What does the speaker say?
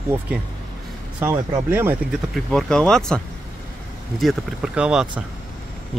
Парковки. Самая проблема — это где-то припарковаться. Где-то припарковаться.